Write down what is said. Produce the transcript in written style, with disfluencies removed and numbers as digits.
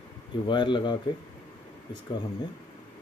ये वायर लगा के इसका हमने।